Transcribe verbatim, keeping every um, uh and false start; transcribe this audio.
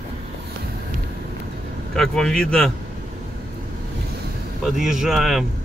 Как вам видно, подъезжаем.